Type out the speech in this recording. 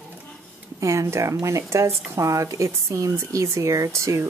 And when it does clog, it seems easier to